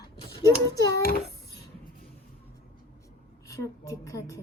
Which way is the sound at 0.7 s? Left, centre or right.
Centre.